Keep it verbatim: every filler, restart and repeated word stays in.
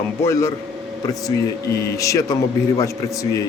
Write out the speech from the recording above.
Бойлер працює, і ще там обігрівач працює.